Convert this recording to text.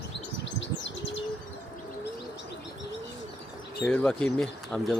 Çevir bakayım bir amcalar.